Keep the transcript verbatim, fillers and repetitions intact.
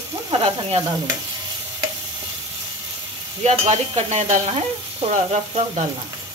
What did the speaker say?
हरा धनिया डालूंगी। ज़्यादा बारीक कटना डालना है, थोड़ा रफ रफ डालना है।